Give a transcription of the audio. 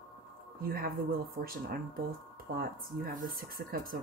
You have the Wheel of Fortune on both plots. You have the Six of Cups.